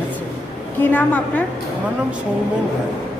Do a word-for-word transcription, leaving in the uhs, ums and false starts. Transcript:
কি নাম আপনার? আমার নাম সৌমেন রায়।